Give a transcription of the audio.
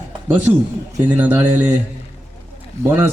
ಬಸು ಹಿಂದಿನ ದಾಳಿಯಲ್ಲಿ ಬೋನಸ್.